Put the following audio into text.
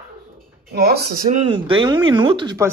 Nossa, você não tem um minuto de paciência.